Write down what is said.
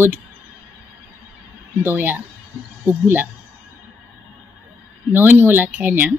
Wuod Ndhoya Ogula nonyuola Kenya.